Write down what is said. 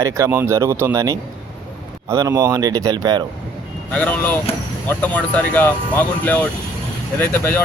కార్యక్రమం జరుగుతుందని మదన్మోహన్ రెడ్డి తెలిపారు. నగరంలో మొట్టమొదటిసారిగా మాగుంట లేఅవుట్ ఏదైతే బెజవాడ.